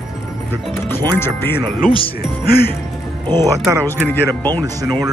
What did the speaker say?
The coins are being elusive. Oh, I thought I was going to get a bonus in order.